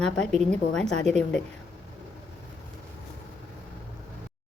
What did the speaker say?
തേങ്ങാപ്പാൽ പിരിഞ്ഞു പോവാൻ സാധ്യതയുണ്ട്.